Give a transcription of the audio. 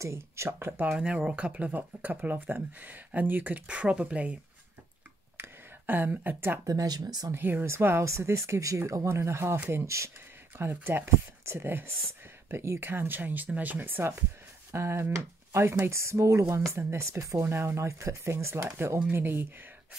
chocolate bar in there, or a couple of them, and you could probably adapt the measurements on here as well. So this gives you a 1.5 inch kind of depth to this, but you can change the measurements up. I've made smaller ones than this before now, and I've put things like little mini